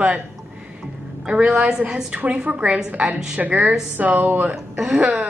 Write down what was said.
But I realized it has 24 grams of added sugar, so.